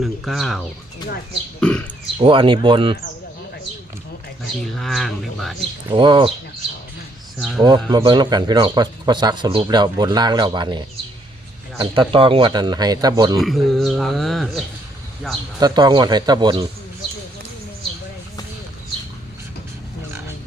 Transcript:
19 โอ้ อันนี้บน อันนี้ล่างได้บาท โอ้ โอ้ มาเบิ่งน้ำกันพี่น้อง พ่อศักดิ์สรุปแล้วบนล่างแล้วบาดนี้ อันตะตองวดอันให้ตะบน เออ ตะตองวดให้ตะบน